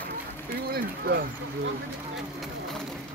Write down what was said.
Are you in? Yeah.